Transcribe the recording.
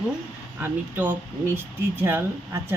আমি টক মিষ্টি ঝাল আচার।